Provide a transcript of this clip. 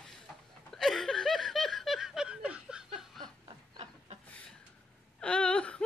Oh.